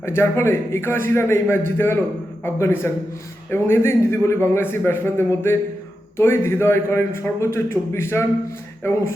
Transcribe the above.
যার ফলে 81 রানে এই ম্যাচ জিতে গেল আফগানিস্তান। এবং এদিন যদি বলি বাংলাদেশি ব্যাটসম্যানদের মধ্যে তৌহিদ হৃদয় করেন সর্বোচ্চ 24 রান এবং